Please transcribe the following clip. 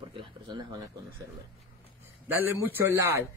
Porque las personas van a conocerlo. Dale mucho like.